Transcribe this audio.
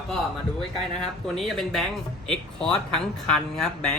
ก็มาดูใกล้ๆนะครับ ตัวนี้จะเป็นแบงค์ X Cross ทั้งคันครับแบง